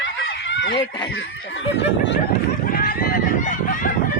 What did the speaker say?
हे टायगर.